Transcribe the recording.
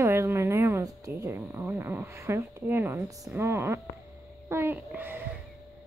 Anyways, my name is DJ Mono 15 and it's not. Like.